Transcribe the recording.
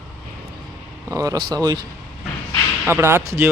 આવા રસ્તા હોય છે આપણા હાથ જેવા.